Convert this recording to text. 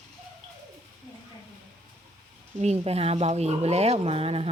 วิ่งไปหาบ่าวเอไปแล้วหมานะ